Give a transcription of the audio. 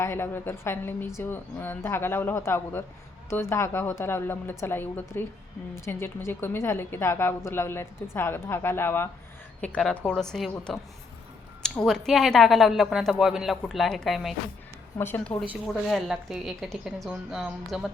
आहे लावला. तर फायनली मी जो धागा लावला होता अगोदर तोच धागा होता लावलेला. म्हणलं चला एवढं तरी झंझट म्हणजे कमी झालं की धागा अगोदर लावलेला आहे, तर ते धागा लावा, हे करा, थोडंसं हे होतं. वरती आहे धागा लावलेला, पण आता बॉबिनला कुठला आहे काय माहिती. मशीन थोडीशी पुढं घ्यायला लागते, एका ठिकाणी जाऊन जमत.